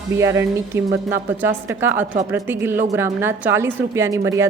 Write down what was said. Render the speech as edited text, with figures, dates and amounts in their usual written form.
બિયારણની કિંમતના 50% અથવા પ્રતિ કિલોગ્રામના 40 રૂપિયાની મર્યાદા.